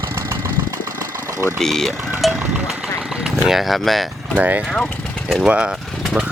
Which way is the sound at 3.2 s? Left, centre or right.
Centre.